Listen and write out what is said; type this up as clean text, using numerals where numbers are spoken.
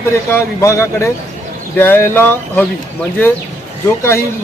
तर एका विभागाकडे द्यायला हवी. म्हणजे जो काही.